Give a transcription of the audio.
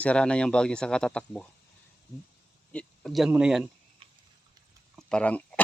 Sira na yung bag niya sa katatakbo. Diyan mo na yan. Parang.